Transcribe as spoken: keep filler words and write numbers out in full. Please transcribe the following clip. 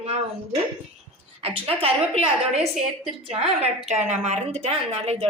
வந்து ஆக்சுவலாக கருவேப்பிலை அதோடய சேர்த்துருக்கலாம், பட் நான் மறந்துட்டேன். அதனால இதோட.